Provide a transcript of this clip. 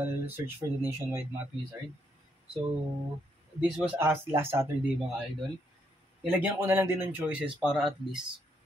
Search for the Nationwide Math Wizard. So, this was asked last Saturday, mga idol. Nilagyan ko na lang din ng choices para at least